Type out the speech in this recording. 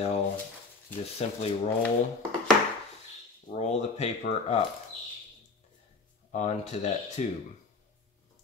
They'll just simply roll the paper up onto that tube.